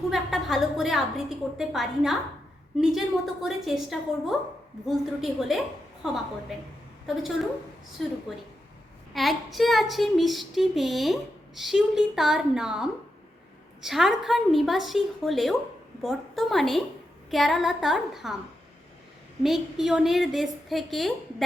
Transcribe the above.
খুব একটা ভালো করে আবৃত্তি করতে পারি না, নিজের মতো করে চেষ্টা করব, ভুল ত্রুটি হলে ক্ষমা করবেন। তবে চলুন শুরু করি। এক যে আছে মিষ্টি মেয়ে, শিউলি তার নাম, ঝাড়খণ্ড নিবাসী হলেও বর্তমানে কেরালা তার ধাম। মেঘপিয়নের দেশ থেকে।